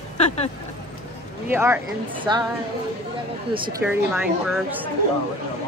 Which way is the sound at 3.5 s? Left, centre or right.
Centre.